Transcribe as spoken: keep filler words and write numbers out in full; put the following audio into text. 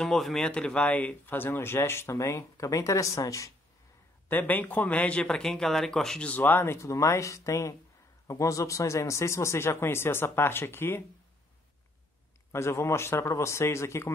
O movimento ele vai fazendo um gesto também, fica bem interessante. Até bem comédia para quem galera que gosta de zoar, né, e tudo mais. Tem algumas opções aí. Não sei se você já conheceu essa parte aqui, mas eu vou mostrar para vocês aqui como